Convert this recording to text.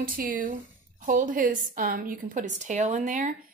To hold his, you can put his tail in there.